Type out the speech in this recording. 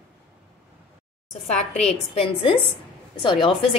So factory expenses, sorry, office.